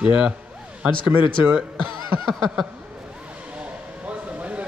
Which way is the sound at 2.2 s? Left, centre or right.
Centre.